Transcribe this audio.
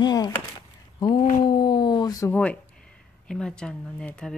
ね。おー、すごい。エマちゃんのね、食べ